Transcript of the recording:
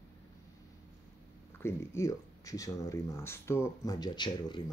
Quindi io ci sono rimasto, ma già c'ero rimasto.